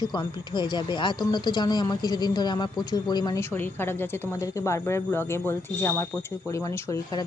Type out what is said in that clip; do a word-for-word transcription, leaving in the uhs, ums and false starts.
Complete হয়ে যাবে। আর তোমরা তো জানোই আমার কিছুদিন ধরে আমার প্রচুর পরিমাণে শরীর খারাপ যাচ্ছে। তোমাদেরকে বারবার ব্লগে বলছি যে আমার প্রচুর পরিমাণে শরীর খারাপ।